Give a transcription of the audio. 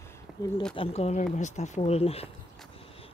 Nindot ang color basta full na.